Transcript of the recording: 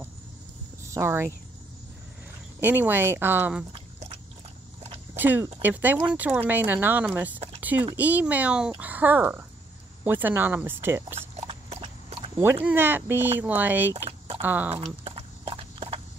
Sorry. Anyway, if they wanted to remain anonymous, to email her with anonymous tips. Wouldn't that be like,